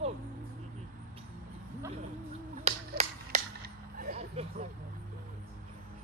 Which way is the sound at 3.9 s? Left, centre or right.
Right.